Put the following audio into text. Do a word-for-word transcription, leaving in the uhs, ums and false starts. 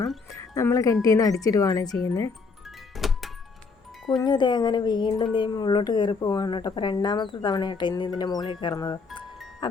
നമ്മൾ കിണറ്റിൽ നിന്ന് അടിച്ചിടുകയാണ് ചെയ്യുന്നത്. കുഞ്ഞു ദേ അങ്ങനെ വീണ്ടും ദേ മുകളിലോട്ട് കയറി പോവാണ് കേട്ടോ. അപ്പോൾ രണ്ടാമത്തെ തവണയായിട്ടോ ഇന്ന് ഇതിന്റെ മുകളിൽ കയറുന്നത്.